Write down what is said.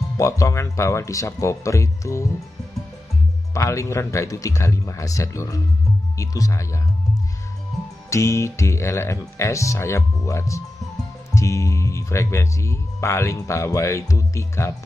Potongan bawah di subwoofer itu paling rendah itu 35 Hz lur. Itu saya di DLMS saya buat di frekuensi paling bawah itu 30.